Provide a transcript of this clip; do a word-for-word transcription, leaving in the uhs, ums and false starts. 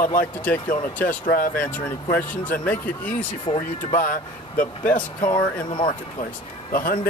I'd like to take you on a test drive, answer any questions, and make it easy for you to buy the best car in the marketplace, the Hyundai.